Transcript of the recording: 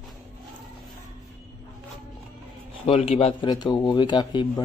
Soul की बात करें तो वो भी काफ़ी।